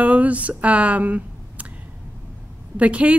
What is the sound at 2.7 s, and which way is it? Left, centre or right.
Speech, right.